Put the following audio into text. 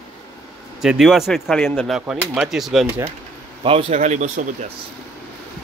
જે દિવાસળી ખાલી અંદર નાખવાની, માચીસ ગન છે. ભાવ છે ખાલી 250.